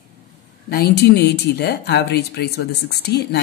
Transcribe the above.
1980யில் average price வந்து 60.